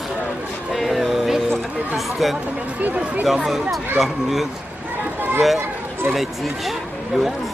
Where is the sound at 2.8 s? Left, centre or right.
Right.